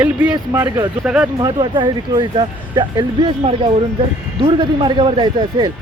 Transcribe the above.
LBS मार्ग जो सगळ्यात महत्त्वाचा आहे विक्रोळीचा, त्या LBS मार्गावरून जर दूरगती मार्गावर जायचं असेल.